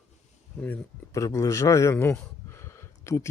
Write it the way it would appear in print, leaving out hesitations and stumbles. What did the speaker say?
Він приближає, ну тут.